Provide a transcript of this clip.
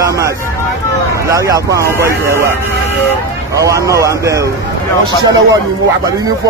March lárí àpò àwọn boys ẹ̀ wà ọwọ́ náà wà ń bẹ̀ o. Wọ́n ṣiṣẹ́ lọ́wọ́ ni mo wà pẹ̀lú uniform.